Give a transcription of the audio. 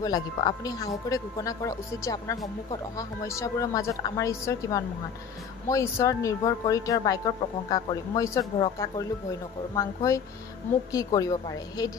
লাগিব। আপুনি সাহসেৰে ঘোষণা কৰা উচিত যে আপোনাৰ সন্মুখত অহা সমস্যাবোৰৰ মাজত আমাৰ ঈশ্বৰ কিমান মহান। মই ঈশ্বৰত নিৰ্ভৰ কৰি তেওঁৰ বাক্যৰ প্ৰশংসা কৰিম। মই ঈশ্বৰত ভৰসা কৰিলোঁ, ভয় নকৰোঁ। মাংসই মোক কি কৰিব পাৰে? সেই।